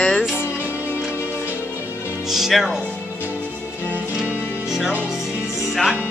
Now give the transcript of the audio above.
Is Cheryl. Cheryl.